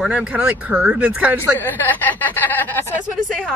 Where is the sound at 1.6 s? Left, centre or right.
Left.